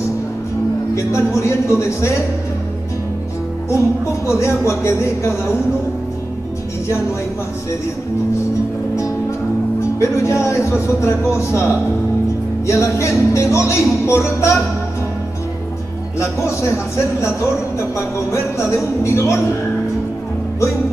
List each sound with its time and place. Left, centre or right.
0.9 s music: left
3.7 s music: left
9.9 s speech: left
12.6 s music: left
16.2 s speech: left
17.9 s music: left